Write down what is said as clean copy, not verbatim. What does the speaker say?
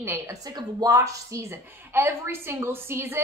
Nate. I'm sick of wash season. Every single season.